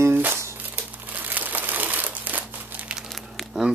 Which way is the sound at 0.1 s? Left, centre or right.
Right.